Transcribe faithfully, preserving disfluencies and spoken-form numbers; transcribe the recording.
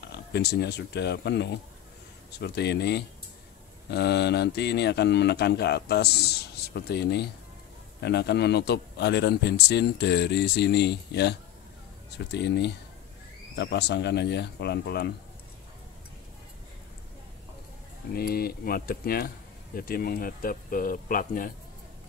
Bensinnya sudah penuh seperti ini. E, nanti ini akan menekan ke atas seperti ini dan akan menutup aliran bensin dari sini ya, seperti ini. Kita pasangkan aja pelan-pelan. Ini madepnya jadi menghadap ke platnya.